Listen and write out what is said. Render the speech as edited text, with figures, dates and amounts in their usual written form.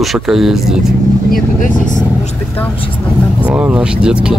Шака ездит. Нет, туда здесь, может быть, там, сейчас нам там. О, наши детки.